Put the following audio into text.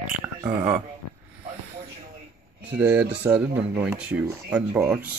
Today I decided I'm going to unbox.